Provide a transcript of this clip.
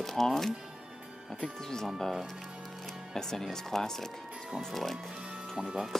Pong. I think this was on the SNES Classic. It's going for like 20 bucks.